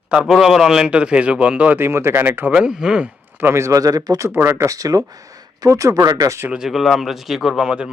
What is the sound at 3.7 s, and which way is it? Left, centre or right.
Speech, right.